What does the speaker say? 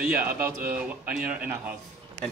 Yeah, about 1 year and a half.